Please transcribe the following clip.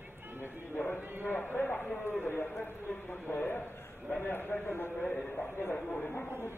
Une fille de Racing très marquée, d'ailleurs très son père. La mère Jacques Lopez, elle est partie, elle a couru beaucoup.